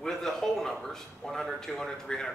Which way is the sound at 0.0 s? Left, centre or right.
Centre.